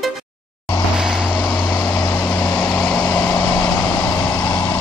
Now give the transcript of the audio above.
(no speech)